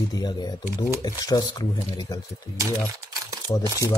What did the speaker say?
दिया गया है। तो दो एक्स्ट्रा स्क्रू है मेरे ख्याल से, तो ये आप बहुत अच्छी बात।